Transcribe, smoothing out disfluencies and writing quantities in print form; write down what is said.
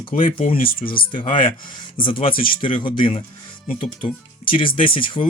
Клей повністю застигає за 24 години. Ну, тобто через 10 хвилин.